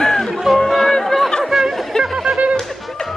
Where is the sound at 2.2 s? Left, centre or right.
Right.